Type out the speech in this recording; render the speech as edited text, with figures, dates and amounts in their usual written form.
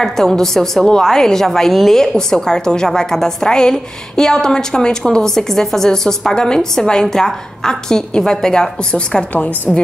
Cartão do seu celular, ele já vai ler o seu cartão, já vai cadastrar ele e automaticamente quando você quiser fazer os seus pagamentos, você vai entrar aqui e vai pegar os seus cartões.